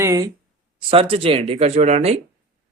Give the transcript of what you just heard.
Search చేయండి. ఇక్కడ చూడండి.